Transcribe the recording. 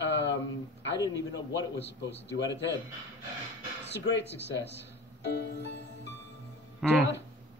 I didn't even know what it was supposed to do out of 10. It's a great success. Claude?